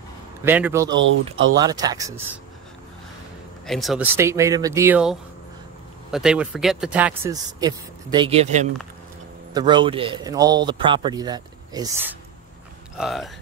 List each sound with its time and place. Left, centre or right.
0.4 s a man's voice: centre
0.9 s speech: right
1.6 s a man's voice: centre
3.6 s a man's voice: centre
7.6 s a man's voice: centre